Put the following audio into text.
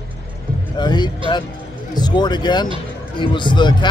He scored again. He was the